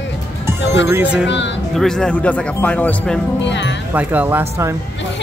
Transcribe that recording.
The reason that who does like a $5 spin. Yeah. Like last time.